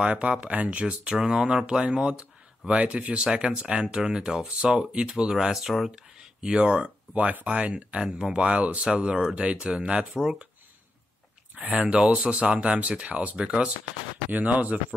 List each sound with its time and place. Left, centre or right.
0.0 s speech: right
2.8 s speech: right
11.5 s speech: right
14.3 s speech: right